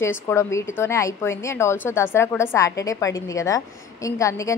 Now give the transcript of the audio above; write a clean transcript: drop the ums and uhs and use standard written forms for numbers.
చేసుకోవడం వీటితోనే అయిపోయింది. అండ్ ఆల్సో దసరా కూడా సాటర్డే పడింది కదా, ఇంకా అందుకని.